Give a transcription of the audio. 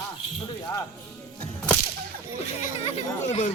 சொல்லுவியா?